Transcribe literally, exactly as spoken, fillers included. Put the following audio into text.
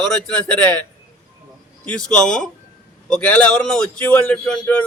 ఎవరు వచ్చినా సరే తీసుకోము. ఒకవేళ ఎవరన్నా వచ్చి వాళ్ళటువంటి వాళ్ళు.